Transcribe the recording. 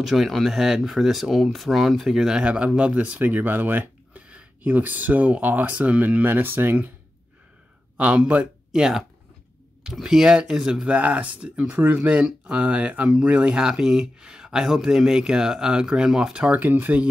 Joint on the head for this old Thrawn figure that I have. I love this figure, by the way. He looks so awesome and menacing. But yeah, Piett is a vast improvement. I'm really happy. I hope they make a Grand Moff Tarkin figure.